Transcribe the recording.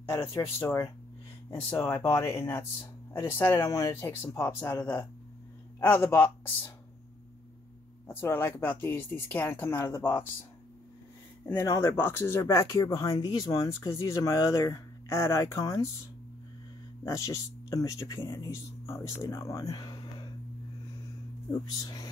At a thrift store. And so I bought it, and I decided I wanted to take some pops out of the box. That's what I like about these. These can come out of the box. And then all their boxes are back here behind these ones, because these are my other ad icons. That's just a Mr. Peanut. He's obviously not one. Oops.